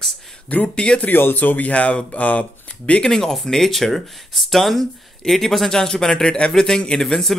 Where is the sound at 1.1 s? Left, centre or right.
Left.